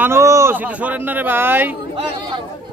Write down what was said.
মানুষ একটু সরেন না রে ভাই।